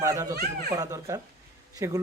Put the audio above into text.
বাজার যতটুকু করা দরকার সেগুলো।